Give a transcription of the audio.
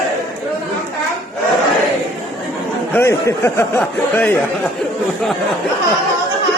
เฮ้ย เฮ้ยเหรอ นะคะ